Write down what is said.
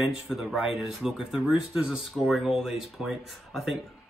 Bench for the Raiders. Look, if the Roosters are scoring all these points, I think